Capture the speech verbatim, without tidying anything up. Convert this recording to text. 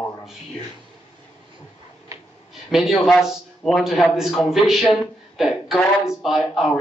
Of you. Many of us want to have this conviction that God is by our